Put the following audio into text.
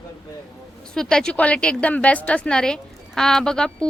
सुताची quality एकदम best असणार आहे. हा बघा.